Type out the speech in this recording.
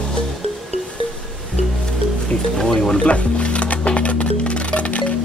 Oh, you wanna play?